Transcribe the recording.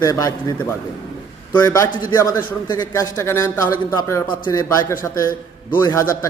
এই বাইকটি নিতে পারবেন। তো এই বাইকটি যদি আমাদের শোরুম থেকে ক্যাশ টাকা নেন, তাহলে কিন্তু আপনারা পাচ্ছেন এই বাইকের সাথে 2000 টাকা।